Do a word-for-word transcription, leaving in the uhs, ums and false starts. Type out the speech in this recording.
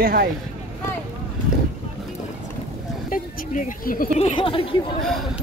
High. ছিঁড়ে গেল আর কি বলবো।